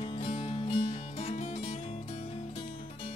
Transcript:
(no speech)